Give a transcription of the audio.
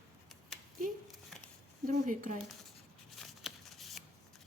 І другий край.